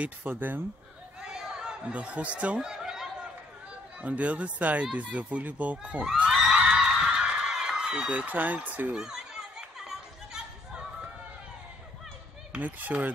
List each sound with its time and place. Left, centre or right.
0.0 s speech: right
1.2 s a sound: centre
4.0 s speech: right
6.2 s a sound: centre; by 8.9 s right
8.9 s chatter: centre
12.5 s speech: right